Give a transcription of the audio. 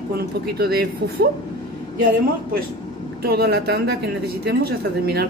Con un poquito de fufu y haremos pues toda la tanda que necesitemos hasta terminar.